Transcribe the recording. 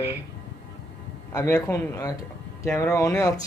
আমি এখন ক্যামেরা অনে আছি।